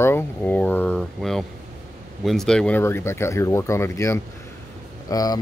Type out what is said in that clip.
Or, well, Wednesday, whenever I get back out here to work on it again.